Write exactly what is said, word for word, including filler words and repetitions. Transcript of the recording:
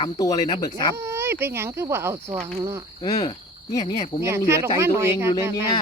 ามตัวเลยนะเบิกทรัพย์ เอ้ยเป็นหยังคือบ่เอาสองเนาะ เออเนี่ยเนี่ยผมยังเหลือใจตัวเองอยู่เลยเนี่ย